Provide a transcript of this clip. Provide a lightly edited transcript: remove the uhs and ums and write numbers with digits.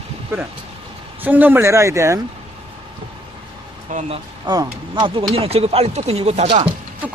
그래. 쑥놈을 내라야 돼. 찾았나? 놔두고 니는 저거 빨리 뚜껑 열고 닫아.